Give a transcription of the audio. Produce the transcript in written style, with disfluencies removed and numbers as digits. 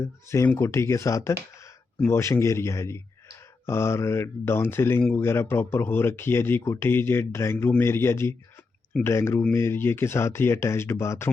Same कोठी के साथ वॉशिंग एरिया है जी। और डाउन सीलिंग वगैरह प्रॉपर हो रखी है जी कोठी। ये drawing room area जी, drawing room area के साथ ही अटैच्ड बाथरूम।